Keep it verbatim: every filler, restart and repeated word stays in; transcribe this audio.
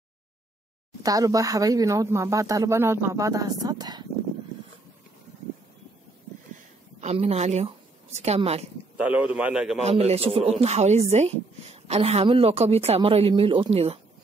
تعالوا بقى حبايبي نقعد مع بعض، تعالوا بقى نقعد مع بعض على السطح. عمنا علي اهو، امسك يا عم علي. تعالوا اقعدوا معانا يا جماعة. عم علي شوف القطن حواليه إزاي. أنا هعمل له عقاب يطلع مرة يلم القطن ده.